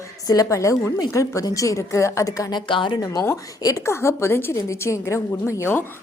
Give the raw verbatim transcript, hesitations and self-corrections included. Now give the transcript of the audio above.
சில பல உண்மைகள் புதைஞ்சு இருக்கு. அதுக்கான காரணமும் எதுக்காக புதைஞ்சிருந்துச்சுங்கிற உண்மையும்.